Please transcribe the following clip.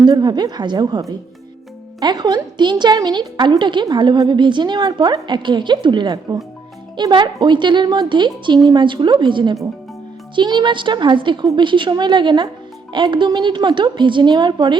সুন্দরভাবে ভাজাও হবে। এখন 3-4 মিনিট আলুটাকে ভালোভাবে ভেজে নেওয়ার পর একে একে তুলে রাখবো। এবার ওই তেলের মধ্যেই চিংড়ি মাছগুলো ভেজে নেব। চিংড়ি মাছটা ভাজতে খুব বেশি সময় লাগে না, 1-2 মিনিট মতো ভেজে নেওয়ার পরে।